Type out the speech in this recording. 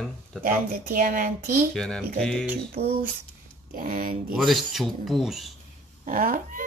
Then the TMNT. TMNT. You got the Chupus. And what is Chupus?